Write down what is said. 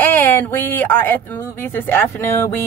And we are at the movies this afternoon. We